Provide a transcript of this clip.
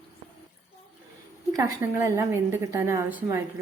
ഈ കഷ്ണങ്ങളെല്ലാം വെന്ത് കിട്ടാൻ ആവശ്യമായിട്ടുള്ള